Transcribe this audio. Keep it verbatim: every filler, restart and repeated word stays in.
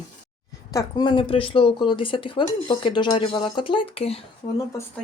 Так, у мене пройшло около десяти хвилин, поки дожарювала котлетки, воно постояло.